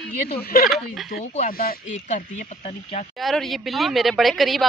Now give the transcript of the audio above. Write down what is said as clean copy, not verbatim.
ये तो कोई दो को आधा एक कर दी है, पता नहीं क्या यार। और ये बिल्ली मेरे बड़े करीब।